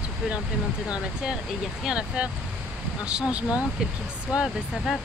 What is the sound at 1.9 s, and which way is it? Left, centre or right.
Speech, centre.